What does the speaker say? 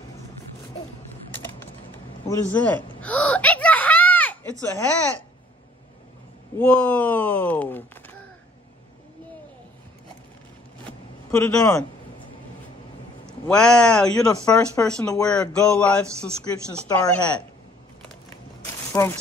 What is that? It's a hat! It's a hat? Whoa. Yeah. Put it on. Wow, you're the first person to wear a GoLife subscription star hat. From